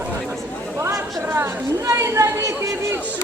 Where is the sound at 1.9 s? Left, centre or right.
Right.